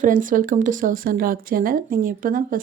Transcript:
Friends, welcome to Sousan rock channel. நீங்கள் இப்போ தான் ஃபஸ்ட்